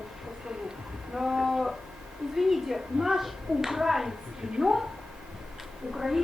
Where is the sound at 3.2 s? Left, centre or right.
Centre.